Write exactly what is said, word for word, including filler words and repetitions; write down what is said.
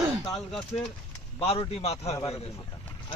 তাল গাছের বারোটি মাথা হয়ে গেছে।